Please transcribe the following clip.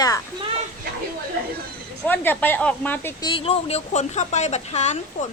อ้วนอย่าไปออกมาติ๊กๆ ลูก เดี๋ยวคนเข้าไปบ่ทัน คน